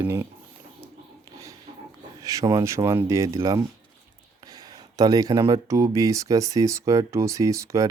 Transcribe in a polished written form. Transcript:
সমান সমান দিয়ে দিলাম। তাহলে এখানে আমরা two b square c square, two c square।